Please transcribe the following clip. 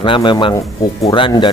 Karena memang ukuran.